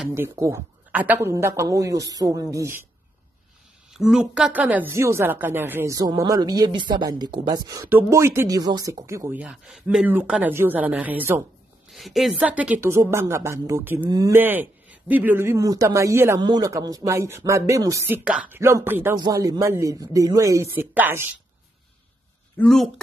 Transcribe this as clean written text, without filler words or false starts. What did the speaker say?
Bandeko, ata kutu ndako yango oyo osombi, lukaka na vie ozalaka na raison. Mama alobi yebisa bandeko basi, toboyi te divorce ekoki koya, mais luka na vie ozala na raison. Eza te ke tozobanga bandoki, mais Bible elobi moto mayele amonaka mabe mosika. L'homme prudent voit le mal de loin et il se cache. Luka.